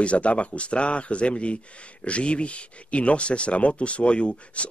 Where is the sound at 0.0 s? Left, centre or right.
Left.